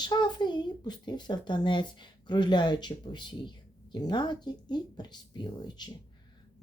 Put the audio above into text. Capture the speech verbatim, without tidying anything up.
Шафи і пустився в танець, кружляючи по всій кімнаті і приспівуючи.